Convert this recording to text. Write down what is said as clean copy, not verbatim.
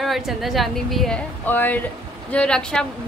और चंदा चांदनी भी है। और जो रक्षा।